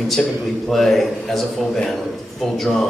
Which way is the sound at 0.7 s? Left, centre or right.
Centre.